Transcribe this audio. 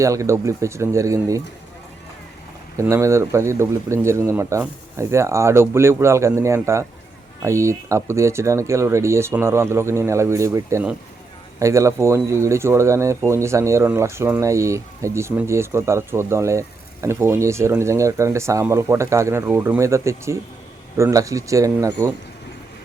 వాళ్ళకి డబ్బులు ఇప్పించడం జరిగింది. కింద మీద పడి డబ్బులు ఇప్పించడం జరిగింది అనమాట. అయితే ఆ డబ్బులు ఇప్పుడు వాళ్ళకి అందినాయి అంట. అవి అప్పు తీర్చడానికి వాళ్ళు రెడీ చేసుకున్నారు. అందులోకి నేను ఎలా వీడియో పెట్టాను. అయితే ఇలా ఫోన్ వీడియో చూడగానే ఫోన్ చేసి అన్నయ్య 2 లక్షలు ఉన్నాయి, అడ్జస్ట్మెంట్ చేసుకో, తర్వాత చూద్దాంలే అని ఫోన్ చేశారు. నిజంగా ఎక్కడంటే సామర్లకోట కాకినాడ రోడ్డు మీద తెచ్చి 2 లక్షలు ఇచ్చారండి నాకు.